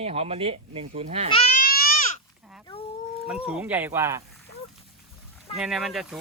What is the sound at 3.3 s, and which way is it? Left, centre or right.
Speech, centre.